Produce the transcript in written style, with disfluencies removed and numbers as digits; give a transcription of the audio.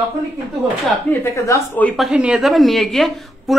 তখনই কিন্তু হচ্ছে আপনি এটাকে জাস্ট ওই পাশে নিয়ে যাবেন, নিয়ে গিয়ে পুরো।